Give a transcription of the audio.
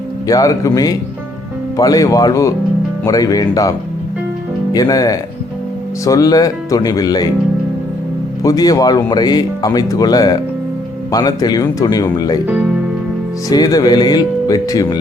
யாருக்குமே பழைய வாழ்வு முறை வேண்டாம் என சொல்ல துணிவில்லை. புதிய வாழ்வு முறையை அமைத்துக்கொள்ள மனத்தெளிவும் துணிவும் இல்லை. செய்த வேலையில் வெற்றியும் இல்லை.